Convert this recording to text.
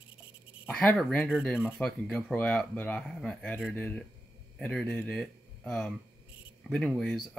I have it rendered in my fucking GoPro app, but I haven't edited it. But anyways,